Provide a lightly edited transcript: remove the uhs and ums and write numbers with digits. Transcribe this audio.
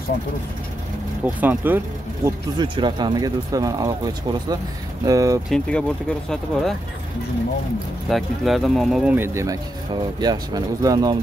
94 94 33 raqamiga, do'stlar, mana aloqaga chiqaverasizlar. Tentiga, bortiga ruxsati bor, a? Dokumentlarda muammo bo'lmaydi demak. Xo'p, yaxshi, mana o'zlari nomi.